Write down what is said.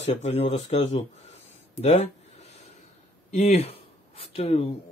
Я про него расскажу, да. И